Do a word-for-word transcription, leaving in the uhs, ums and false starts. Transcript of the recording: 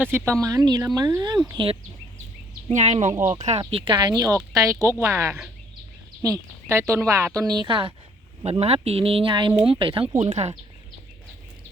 ก็สิประมาณนี้ละมั้งเห็ด ยายหมองออกค่ะ ปีกายนี่ออกไตกกหว่า นี่ไตต้นหว่าต้นนี้ค่ะ บัดมาปีนี้ยายมุ้มไปทั้งพูนค่ะ